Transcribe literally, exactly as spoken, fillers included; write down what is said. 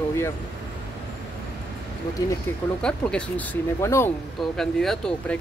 gobierno. Lo tienes que colocar porque es un sine qua non. Todo candidato o